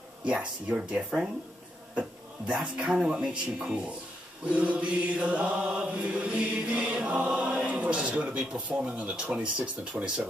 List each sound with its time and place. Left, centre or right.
0.2 s mantra: centre